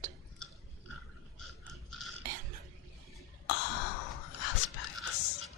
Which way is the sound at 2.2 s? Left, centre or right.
Right.